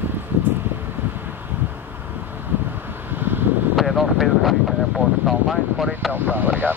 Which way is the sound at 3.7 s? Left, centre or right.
Centre.